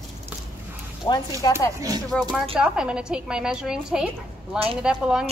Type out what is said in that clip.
Once we've got that piece of rope marked off, I'm going to take my measuring tape, line it up along